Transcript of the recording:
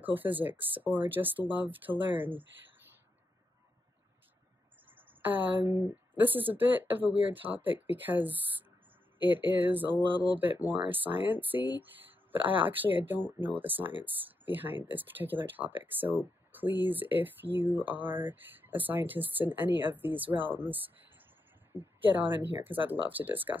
Physics or just love to learn. This is a bit of a weird topic because it is a little bit more sciencey, but I don't know the science behind this particular topic. So please, if you are a scientist in any of these realms, get on in here because I'd love to discuss.